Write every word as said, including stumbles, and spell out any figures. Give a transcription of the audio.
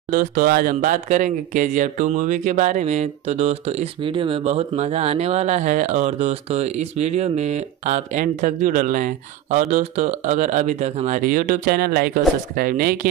दोस्तों आज हम बात करेंगे के जी F two movie के बारे में। तो दोस्तों इस वीडियो में बहुत मज़ा आने वाला है और दोस्तों इस वीडियो में आप एंड तक जुड़ल रहें। और दोस्तों अगर अभी तक हमारे YouTube channel like और सब्सक्राइब नहीं किए।